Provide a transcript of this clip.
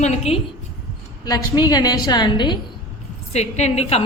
మనకి లక్ష్మీ గణేష అండి సెట్ అండి.